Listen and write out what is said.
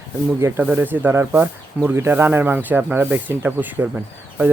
মুরগি একটা ধরেছি, ধরার পর মুরগিটা রানের মাংসে আপনারা ভ্যাকসিনটা পুশ করবেন। ওই।